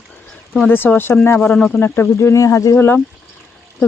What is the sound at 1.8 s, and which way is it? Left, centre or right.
Speech, left.